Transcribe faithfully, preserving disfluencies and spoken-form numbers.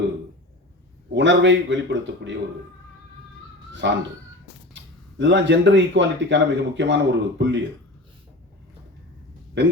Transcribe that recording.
உணர்வை வெளிப்படுத்தக்கூடிய ஒரு சான்று. இதுதான் ஜெண்டர் ஈக்குவாலிட்டிக்கான மிக முக்கியமான ஒரு புள்ளி அது.